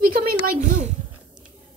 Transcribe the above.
Becoming light blue.